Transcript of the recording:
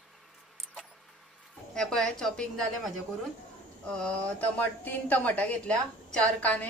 हे पळय चॉपिंग जालें म्हाजें करून. 3 टमाटां घेतल्या, 4 कांदे.